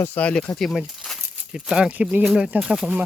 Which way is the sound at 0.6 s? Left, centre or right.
Centre.